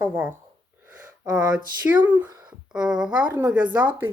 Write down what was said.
Рукавах. Чим гарно в'язати?